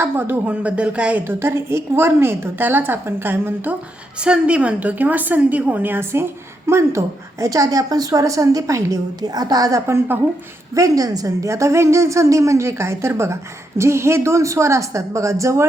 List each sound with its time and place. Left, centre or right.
0.0 s a woman's voice: right
0.5 s speech: centre
1.2 s a woman's voice: right
4.2 s a woman's voice: centre; by 9.8 s right
9.8 s a woman's voice: right
10.8 s a woman's voice: right